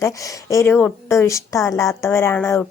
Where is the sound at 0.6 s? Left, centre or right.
Left.